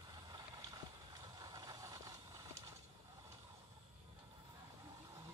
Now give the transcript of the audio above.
(no speech)